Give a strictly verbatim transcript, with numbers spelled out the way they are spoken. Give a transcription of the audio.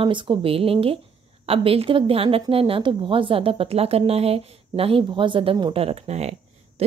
हम इसको बेल लेंगे। अब बेलते वक्त ध्यान रखना है, ना तो बहुत ज़्यादा पतला करना है, ना ही बहुत ज़्यादा मोटा रखना है। तो।